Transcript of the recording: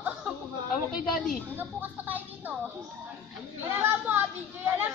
Hawak kay daddy. Hanggang bukas pa tayo dito. Ginawa mo, video yan.